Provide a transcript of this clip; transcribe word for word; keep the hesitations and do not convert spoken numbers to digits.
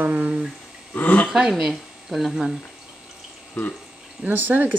Como Jaime con las manos. Mm. No sabe que